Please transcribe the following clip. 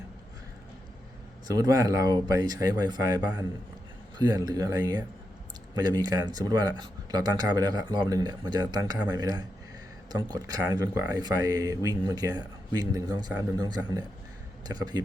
สมมติว่าเราไปใช้ Wi-Fi บ้านเพื่อนหรืออะไรเงี้ย มันจะมีการสมมติว่าเราตั้งค่าไปแล้วครับรอบนึงเนี่ยมันจะตั้งค่าใหม่ไม่ได้ ต้องกดค้างจนกว่าไอ้ไฟวิ่งเมื่อกี้วิ่ง1 2 3 1 2 3เนี่ย จะกระพริบ